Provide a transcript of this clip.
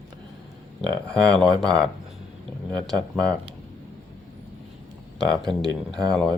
นะ500 บาท เนื้อจัดมาก ตาแผ่นดิน500